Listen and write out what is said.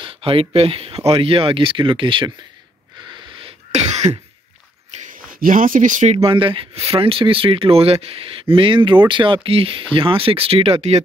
Height पे। और ये आ गई इसकी लोकेशन। यहाँ से भी स्ट्रीट बंद है, फ्रंट से भी स्ट्रीट क्लोज है। मेन रोड से आपकी यहाँ से एक स्ट्रीट आती है।